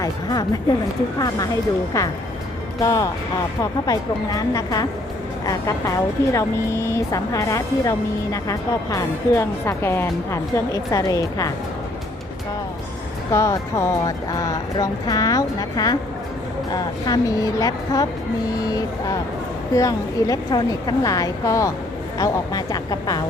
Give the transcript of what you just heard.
ายภาพไม่ได้บันทึกภาพมาให้ดูค่ะ ก็พอเข้าไปตรงนั้นนะคะ กระเป๋าที่เรามีสัมภาระที่เรามีนะคะ ก็ผ่านเครื่องสแกน ผ่านเครื่องเอ็กซเรย์ค่ะ ก็ถอด รองเท้านะคะ ถ้ามีแล็ปท็อปมี เครื่องอิเล็กทรอนิกส์ทั้งหลายก็เอาออกมาจากกระเป๋า